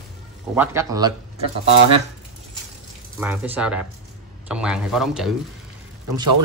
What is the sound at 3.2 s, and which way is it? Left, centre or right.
Speech, centre.